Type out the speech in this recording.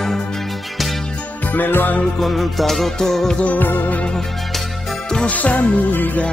Me lo han contado todo tus amigas.